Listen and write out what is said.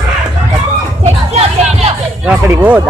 నువ్వు అక్కడికి పోవద్దా?